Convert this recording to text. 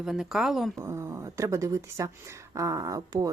Виникало. Треба дивитися по